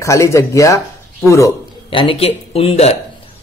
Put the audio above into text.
ખાલી જગ્યા પૂરો, યાની કે ઉંદર.